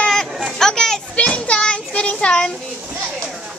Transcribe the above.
Okay, spinning time, spinning time.